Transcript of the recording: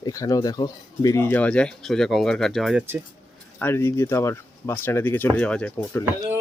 এখানেও দেখো বেরিয়ে যাওয়া যায়, সোজা গঙ্গার ঘাট যাওয়া যাচ্ছে। আর এদিক দিয়ে তো আবার বাস স্ট্যান্ডের দিকে চলে যাওয়া যায় কুমোরটুলি।